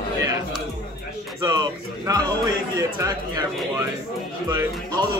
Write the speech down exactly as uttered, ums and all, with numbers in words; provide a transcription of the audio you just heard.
Yeah. So not only is he attacking everyone, but all the